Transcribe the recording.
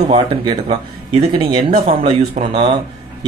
வாட்டுன்னு கேட்டுக்கலாம். இதுக்கு நீங்கள் என்ன ஃபார்முலா யூஸ் பண்ணணும்னா,